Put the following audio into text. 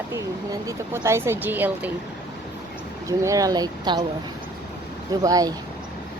Nandito po tayo sa JLT, Jumeirah Lake Tower, Dubai.